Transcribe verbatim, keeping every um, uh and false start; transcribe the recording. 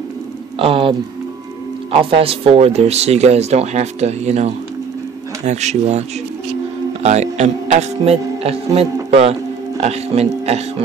Um, I'll fast forward there so you guys don't have to, you know, actually watch. I am Ahmed, Ahmed, bruh, Ahmed, Ahmed.